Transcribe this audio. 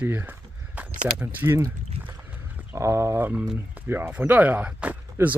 Die Serpentinen. Ja, von daher ist es